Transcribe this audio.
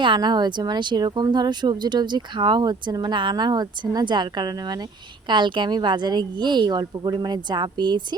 আনা হয়েছে, মানে সেরকম ধরো সবজি টবজি খাওয়া হচ্ছে না, মানে আনা হচ্ছে না, যার কারণে মানে কালকে আমি বাজারে গিয়ে এই অল্প করে মানে যা পেয়েছি।